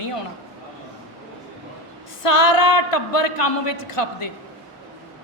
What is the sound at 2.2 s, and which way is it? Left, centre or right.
A woman's voice, left.